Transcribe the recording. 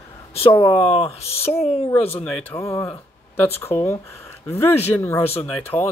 So, Soul Resonator, that's cool. Vision Resonator,